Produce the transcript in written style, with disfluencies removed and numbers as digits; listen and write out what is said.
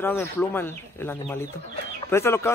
En pluma el animalito. Pues esto es lo que